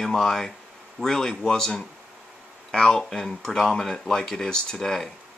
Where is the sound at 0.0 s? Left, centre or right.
Centre.